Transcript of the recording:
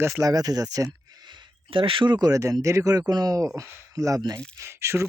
গাছ লাগাতে যাচ্ছেন তারা শুরু করে দেন, দেরি করে কোনো লাভ নাই। শুরু।